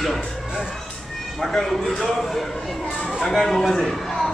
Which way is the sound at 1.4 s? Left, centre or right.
Centre.